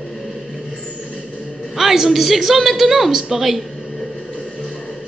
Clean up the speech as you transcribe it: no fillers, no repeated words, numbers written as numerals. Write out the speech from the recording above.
Ah, ils ont des exos maintenant, mais c'est pareil.